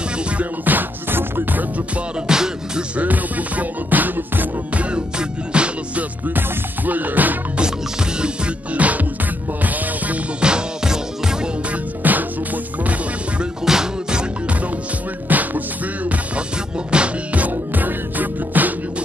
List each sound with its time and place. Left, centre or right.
0.4 s music: right
2.2 s music: centre
3.0 s music: right
4.9 s music: right
6.9 s music: right
7.5 s music: centre; by 10.1 s right
10.4 s music: centre
11.7 s music: right
13.7 s music: centre
15.2 s music: right